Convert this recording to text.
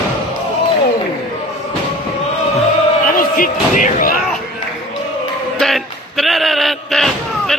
Almost kicked his ear off. Dun, dun, dun, dun, dun.